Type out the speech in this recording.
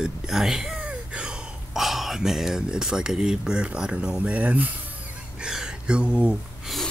Oh man, it's like I gave birth. I don't know, man. Yo.